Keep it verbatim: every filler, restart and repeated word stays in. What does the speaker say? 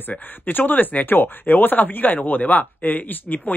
で、ちょうどですね、今日、えー、大阪府議会の方では、えー、日本